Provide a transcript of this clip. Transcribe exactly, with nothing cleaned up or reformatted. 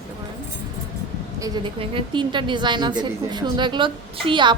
এই যে দেখুন, এখানে তিনটা ডিজাইন আছে, খুব সুন্দর। এগুলো থ্রি আপ।